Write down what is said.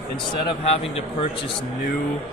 Instead of having to purchase new